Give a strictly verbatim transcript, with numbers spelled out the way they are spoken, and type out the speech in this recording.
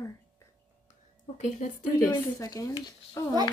Okay, let's do this. Wait a second. Oh.